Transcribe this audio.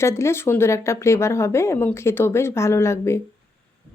দিলে সুন্দর একটা ফ্লেভার হবে এবং খেতেও বেশ ভালো লাগবে।